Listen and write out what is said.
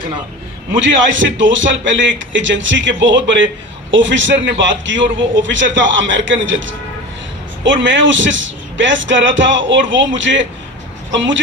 मुझे आज से 2 साल पहले एक एजेंसी के बहुत बड़े ऑफिसर ने बात की और वो ऑफिसर था अमेरिकन एजेंसी, और मैं उससे बहस कर रहा था और वो मुझे।